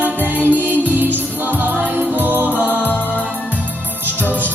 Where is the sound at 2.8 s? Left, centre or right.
Left.